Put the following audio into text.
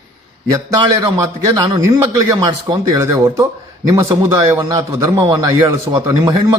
ಯತ್ನಾಳಿರೋ ಮಾತಿಗೆ ನಾನು ನಿನ್ನ ಮಕ್ಕಳಿಗೆ ಮಾಡಿಸ್ಕೊ ಅಂತ ಹೇಳಿದೆ ಹೊರತು ನಿಮ್ಮ ಸಮುದಾಯವನ್ನ ಅಥವಾ ಧರ್ಮವನ್ನ ಏಳಿಸುವ ಅಥವಾ ನಿಮ್ಮ ಹೆಣ್ಮಕ್ಳು.